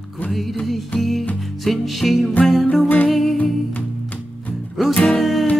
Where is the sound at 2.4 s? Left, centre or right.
Left.